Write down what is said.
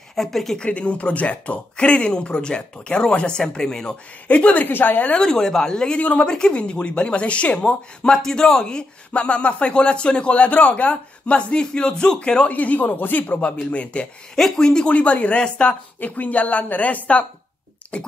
È perché crede in un progetto, crede in un progetto che a Roma c'è sempre meno. E due, perché c'hai allenatori con le palle che dicono: ma perché vendi Koulibaly? Ma sei scemo? Ma ti droghi? Ma fai colazione con la droga? Ma sniffi lo zucchero? Gli dicono così probabilmente. E quindi Koulibaly resta, e quindi Allan resta. E